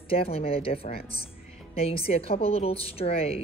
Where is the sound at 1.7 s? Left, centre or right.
Left.